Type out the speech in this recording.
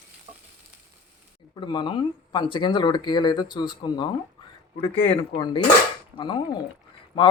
ఇప్పుడు మనం పంచగింజలు ఉడికేయలేదో చూసుకుందాం. ఉడికే అనుకోండి మనం. మా.